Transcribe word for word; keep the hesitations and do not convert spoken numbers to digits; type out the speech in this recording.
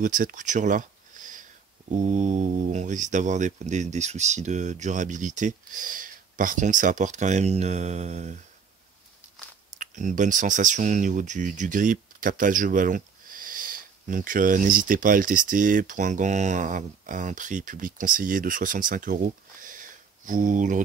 De cette couture là, où on risque d'avoir des, des, des soucis de durabilité. Par contre, ça apporte quand même une, une bonne sensation au niveau du, du grip, captage de ballon. Donc euh, n'hésitez pas à le tester pour un gant à, à un prix public conseillé de soixante-cinq euros. Vous le